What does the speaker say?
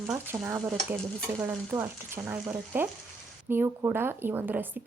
ಚೆನ್ನಾಗಿ ಬರುತ್ತೆ ದೋಸೆಗಳಂತೂ ಅಷ್ಟು ಚೆನ್ನಾಗಿ ಬರುತ್ತೆ. ನೀವು ಕೂಡ ಈ ಒಂದು ರೆಸಿಪಿ.